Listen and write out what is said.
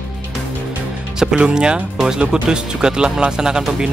Sebelumnya, Bawaslu Kudus juga telah melaksanakan pembinaan.